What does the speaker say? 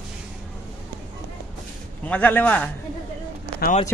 मजा लेवा हमर।